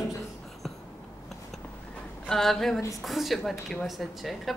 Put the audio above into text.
ლევანის გულშემატკივარსაც შეეხება.